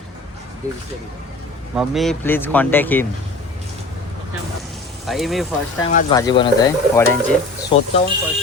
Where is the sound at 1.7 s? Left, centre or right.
Centre.